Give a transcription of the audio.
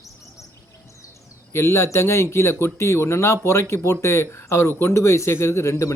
எல்லா தேங்காயும் கீழே கொட்டி ஒன்றா பொறக்கி போட்டு அவர் கொண்டு போய் சேர்க்கறதுக்கு 2 மணி.